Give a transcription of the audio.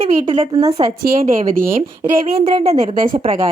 വീട്ടിലെത്തുന്ന സച്ചിയെയും രേവതിയെയും രവീന്ദ്രന്റെ നിർദ്ദേശപ്രകാരം